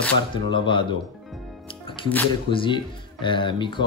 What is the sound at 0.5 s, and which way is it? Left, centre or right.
Speech, centre.